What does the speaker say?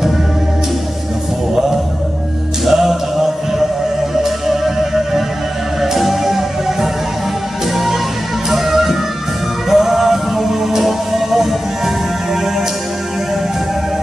נפועה.